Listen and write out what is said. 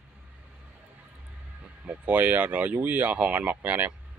Một phôi rợ dúi Hoàng Anh Mộc nha anh em.